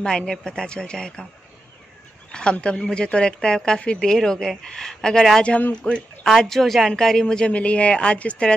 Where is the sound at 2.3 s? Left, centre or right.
Centre.